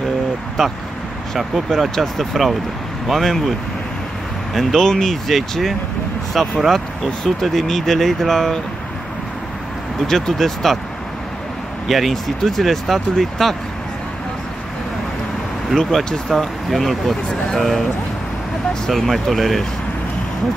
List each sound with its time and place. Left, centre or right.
0.6 s speech: centre
4.6 s speech: centre
10.0 s speech: centre
11.9 s speech: centre
15.7 s speech: centre
18.9 s speech: centre